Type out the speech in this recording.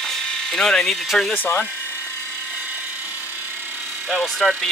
You know what, I need to turn this on. That will start the